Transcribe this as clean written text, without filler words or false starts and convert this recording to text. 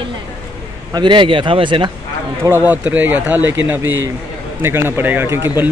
अभी रह गया था वैसे ना, थोड़ा बहुत रह गया था, लेकिन अभी निकलना पड़ेगा क्योंकि।